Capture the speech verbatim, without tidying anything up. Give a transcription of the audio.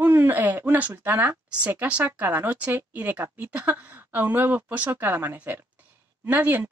Un, eh, una sultana se casa cada noche y decapita a un nuevo esposo cada amanecer. Nadie.